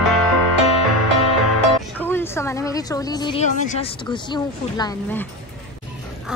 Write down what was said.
Cool. सो मैंने मेरी trolley ले ली और मैं जस्ट घुसी हूँ फूड लाइन में।